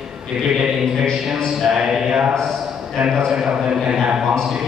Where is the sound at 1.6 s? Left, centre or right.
Centre.